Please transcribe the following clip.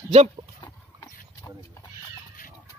Jump.